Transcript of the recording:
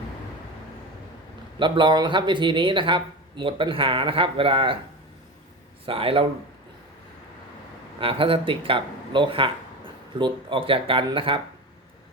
รับรองนะครับวิธีนี้นะครับ หมดปัญหานะครับ เวลา สายเรา พลาสติกกับโลหะ หลุดออกจากกันนะครับ